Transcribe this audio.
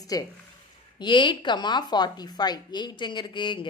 Next 8, 45. 8 எங்கே இருக்குது? இங்கே.